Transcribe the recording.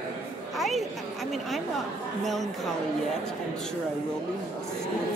I mean, I'm not melancholy yet. I'm sure I will be.